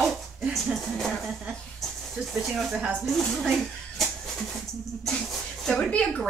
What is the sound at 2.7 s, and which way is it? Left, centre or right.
Speech, centre.